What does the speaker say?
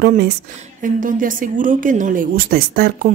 Promés, en donde aseguró que no le gusta estar con